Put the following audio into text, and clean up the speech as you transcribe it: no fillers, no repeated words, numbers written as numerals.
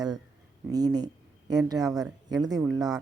வீணே என்று அவர் எழுதியுள்ளார்.